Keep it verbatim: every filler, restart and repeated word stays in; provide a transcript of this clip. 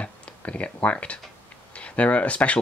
I'm going to get whacked. They're a special.